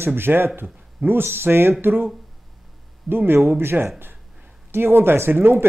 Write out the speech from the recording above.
Esse objeto no centro do meu objeto. O que acontece? Ele não